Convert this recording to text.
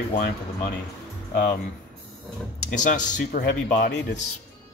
Wine for the money. It's not super heavy bodied. It's